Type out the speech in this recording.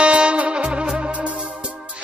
(no speech)